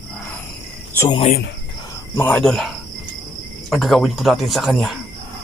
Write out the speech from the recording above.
So ngayon, mga idol, ang gagawin po natin sa kanya.